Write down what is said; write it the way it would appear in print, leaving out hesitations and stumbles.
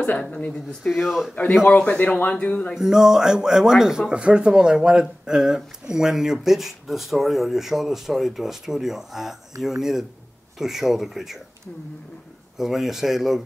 Was that? I mean, did the studio, are they more open? They don't want to do like? No, I wanted, practical? First of all, I wanted, when you pitch the story or you show the story to a studio, you needed to show the creature. Because when you say, look,